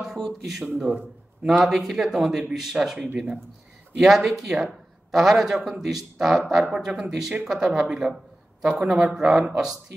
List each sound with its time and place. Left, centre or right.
0.2 s speech: centre